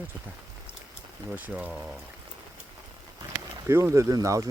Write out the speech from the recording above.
좋다. 이것이요. 비 오는 데는 나와주.